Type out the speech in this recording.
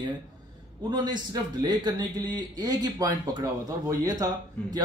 हैं, उन्होंने सिर्फ डिले करने के लिए एक ही पॉइंट पकड़ा हुआ था और वो ये था कि।